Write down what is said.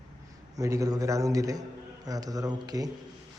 Medical वगैरे आणून दिले, पण आता जरा ओके.